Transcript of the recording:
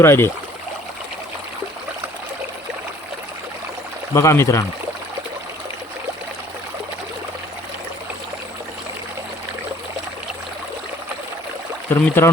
राहिले. बघा मित्रांनो. तर मित्रांनो.